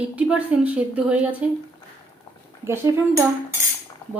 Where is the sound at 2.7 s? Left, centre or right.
Centre.